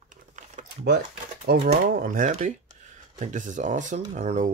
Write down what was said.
But overall, I'm happy. I think this is awesome. I don't know.